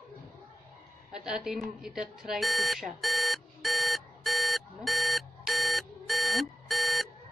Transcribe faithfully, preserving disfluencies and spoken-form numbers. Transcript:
At atin itatry ko siya. No? No?